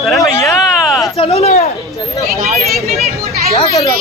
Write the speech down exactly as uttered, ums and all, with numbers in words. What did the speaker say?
करण भैया। चलो ना यार। एक मिनट, एक मिनट, वो क्या कर रहा?